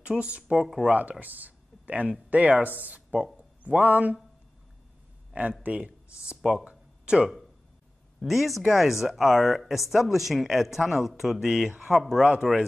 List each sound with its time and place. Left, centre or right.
0.0 s speech: right
0.8 s speech: right
1.2 s a sound: right
2.6 s speech: right
5.3 s speech: right
8.2 s speech: centre